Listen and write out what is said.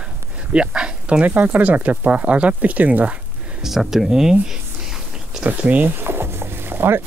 いや、利根川からじゃなくてやっぱ上がってきてんだ。ちょっと待ってね。ちょっと待ってね。あれ？